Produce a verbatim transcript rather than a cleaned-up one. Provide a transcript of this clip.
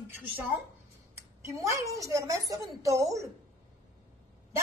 Le cruchon. Puis moi, là, je les remets sur une tôle.